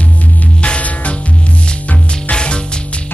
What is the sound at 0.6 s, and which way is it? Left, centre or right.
Music, left.